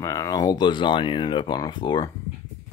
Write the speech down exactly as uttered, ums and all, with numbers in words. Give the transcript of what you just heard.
Man, the whole lasagna ended up on the floor.